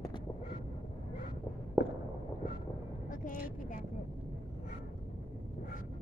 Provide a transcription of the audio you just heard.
Okay, I think that's it.